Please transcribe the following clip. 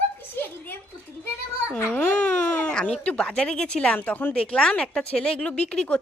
আমি একটু বাজারে গেছিলাম, তখন দেখলাম একটা ছেলে এগুলো বিক্রি করছে।